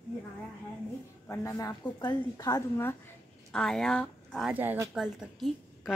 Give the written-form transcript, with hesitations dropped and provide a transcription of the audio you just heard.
ये आया है नहीं, वरना मैं आपको कल दिखा दूंगा। आ जाएगा कल तक की।